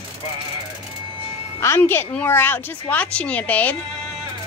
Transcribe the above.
I'm getting wore out just watching you, babe.